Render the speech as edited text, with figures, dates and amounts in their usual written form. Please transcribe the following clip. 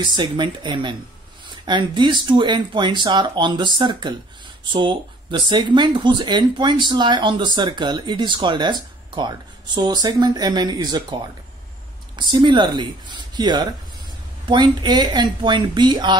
Segment MN, and these two endpoints are on the circle. So the segment whose endpoints lie on the circle, it is called as chord. So segment MN is a chord. Similarly, here point A and point B are